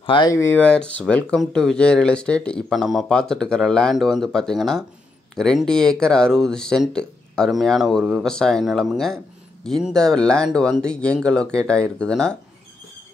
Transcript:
Hi viewers, welcome to Vijay real estate. இப்போ நம்ம பார்த்துட்டு இருக்கிற லேண்டு வந்து பார்த்திங்கன்னா 2 ஏக்கர் 60 சென்ட் அருமையான ஒரு விவசாய நிலமுங்க. இந்த லேண்டு வந்து எங்கே லொக்கேட் ஆகிருக்குதுன்னா,